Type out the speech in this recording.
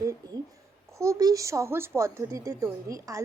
এই খুবই সহজ পদ্ধতিতে তৈরি।